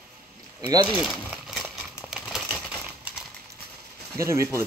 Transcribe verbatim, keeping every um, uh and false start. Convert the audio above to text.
Regardez, regardez the ripple.